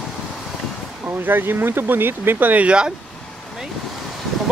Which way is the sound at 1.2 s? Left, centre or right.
Right.